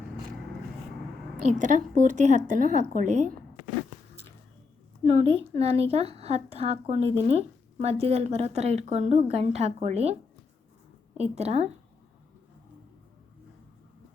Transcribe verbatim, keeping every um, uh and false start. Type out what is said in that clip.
ಈ ಥರ ಪೂರ್ತಿ ಹತ್ತನ್ನು ಹಾಕ್ಕೊಳ್ಳಿ. ನೋಡಿ, ನಾನೀಗ ಹತ್ತು ಹಾಕ್ಕೊಂಡಿದ್ದೀನಿ. ಮಧ್ಯದಲ್ಲಿ ಬರೋ ಥರ ಇಟ್ಕೊಂಡು ಗಂಟು ಹಾಕ್ಕೊಳ್ಳಿ ಈ ಥರ.